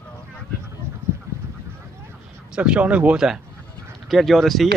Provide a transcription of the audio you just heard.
សឹកខ្យងនៅរស់តាគេយកទៅស៊ី។